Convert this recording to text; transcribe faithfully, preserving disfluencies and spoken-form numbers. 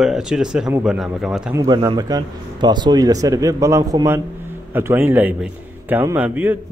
ئەچێتە سەر هەموو بەرنامەکان، واتە هەموو بەرنامەکان password ی لەسەر بێ، بەڵام خۆمان ئەتوانین لای بین کامەمان بێت.